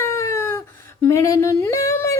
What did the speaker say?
మెడనున్న.